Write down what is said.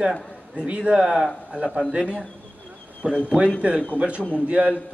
Debido a la pandemia, por el puente del comercio mundial.